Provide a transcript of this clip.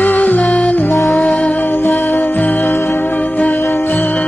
La la la la.